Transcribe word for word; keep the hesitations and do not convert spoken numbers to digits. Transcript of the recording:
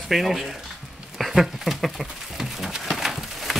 Spanish? Oh, yes.